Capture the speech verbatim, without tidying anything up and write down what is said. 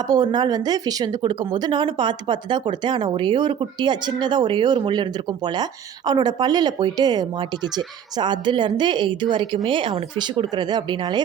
அப்போ ஒரு நாள் வந்து ஃபிஷ் வந்து கொடுக்கும்போது நானும் பார்த்து பார்த்து தான் கொடுத்தேன். ஆனால் ஒரே ஒரு குட்டியாக சின்னதாக ஒரே ஒரு முள் இருந்திருக்கும் போல், அவனோட பல்லில் போயிட்டு மாட்டிக்கிச்சு. ஸோ அதுலேருந்து இது வரைக்குமே அவனுக்கு ஃபிஷ் கொடுக்குறது அப்படின்னாலே.